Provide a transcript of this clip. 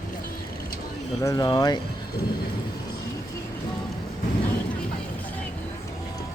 ตัวละ 100.